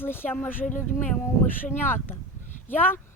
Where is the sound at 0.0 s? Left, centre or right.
Left.